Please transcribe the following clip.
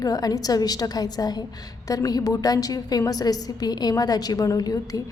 आणि चविष्ट खायचं आहे. तर मी ही भूटानची फेमस रेसिपी एमादाची बनवली होती.